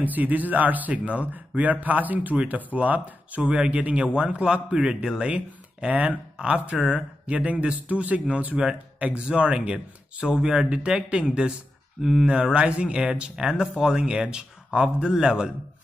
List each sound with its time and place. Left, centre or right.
0.0 s speech: right
3.4 s a man's voice: centre
12.0 s speech: centre
12.3 s speech: right